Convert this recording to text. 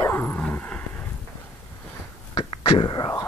Good girl.